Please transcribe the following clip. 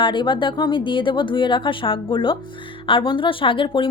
আর এবার দেখো আমি দিয়ে দেবো ধুয়ে রাখা শাকগুলো। আর বন্ধুরা, শাকের পরিমাণ